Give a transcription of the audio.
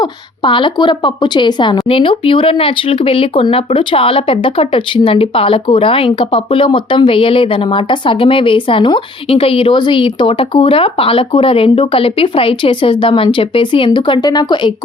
పాలకూర పప్పు చేశాను. నేను ప్యూర్ అండ్ న్యాచురల్కి వెళ్ళి కొన్నప్పుడు చాలా పెద్ద కట్టు వచ్చిందండి పాలకూర. ఇంకా పప్పులో మొత్తం వేయలేదనమాట, సగమే వేశాను. ఇంకా ఈరోజు ఈ తోటకూర పాలకూర రెండు కలిపి ఫ్రై చేసేద్దామని చెప్పేసి, ఎందుకంటే నాకు ఎక్కువ.